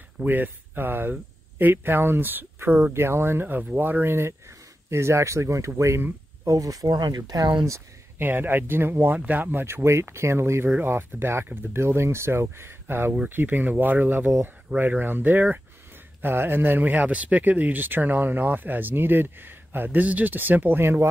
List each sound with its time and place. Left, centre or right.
0.2 s speech: right
6.4 s speech: right
8.2 s speech: right